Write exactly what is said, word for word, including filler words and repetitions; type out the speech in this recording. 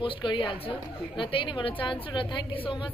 Post गरिहाल्छु र त्यही नै भन्न चाहन्छु र thank you so much.